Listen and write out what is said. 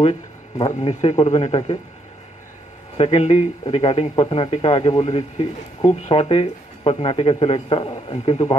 ইট, নিশ্চয়ই করবেন এটাকে। সেকেন্ডলি, রিগার্ডিং পথনাটিকা, আগে বলে দিচ্ছি, খুব শর্টে পথনাটিকা ছিল একটা, কিন্তু।